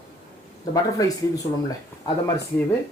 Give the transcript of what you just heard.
இந்த butterfly sleeve சொல்லுவோம்ல, அந்த மாதிரி ஸ்லீவு.